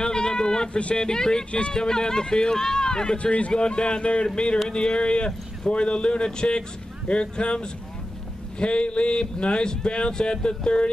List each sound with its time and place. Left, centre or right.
0.0 s a sound: centre
0.7 s speech: left
1.0 s speech: centre
3.2 s speech: left